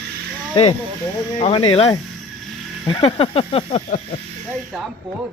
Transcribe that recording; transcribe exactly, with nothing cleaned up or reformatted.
เฮ้ย เอาคันนี้เลย ได้สามโผ.